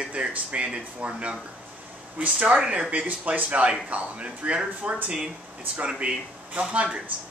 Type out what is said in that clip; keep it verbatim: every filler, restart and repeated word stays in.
Get their expanded form number. We start in our biggest place value column, and in three hundred fourteen, it's going to be the hundreds.